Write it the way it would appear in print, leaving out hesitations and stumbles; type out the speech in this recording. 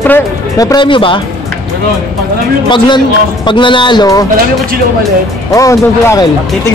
May premyo ba? Pag nanalo, Alam yung kutsilyo umalit. Oo, oh, andun si Raquel.